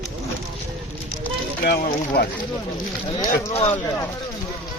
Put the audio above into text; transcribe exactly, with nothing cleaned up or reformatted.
એટલે હવે ઊભા છે.